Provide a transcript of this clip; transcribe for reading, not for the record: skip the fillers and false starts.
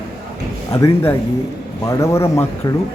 ಅದರಿಂದಾಗಿ ಬಡವರ ಮಕ್ಕಳು.